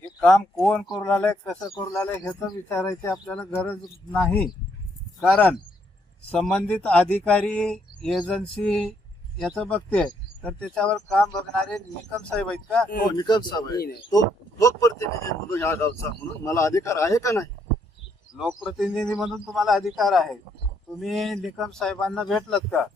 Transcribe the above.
हे काम कोण करू लागलंय, कसं करू लागलंय ह्याचं विचारायची आपल्याला गरज नाही, कारण संबंधित अधिकारी, एजन्सी याचं बघते, तर त्याच्यावर काम बघणारे निकम साहेब आहेत का? हो, निकम साहेब आहे. तो लोकप्रतिनिधी म्हणून या गावचा म्हणून मला अधिकार आहे का नाही? लोकप्रतिनिधी म्हणून तुम्हाला अधिकार आहे. तुम्ही निकम साहेबांना भेटलात का?